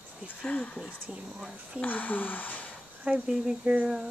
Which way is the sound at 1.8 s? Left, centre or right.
Left.